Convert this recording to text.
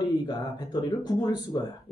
배터리를 구부릴 수가.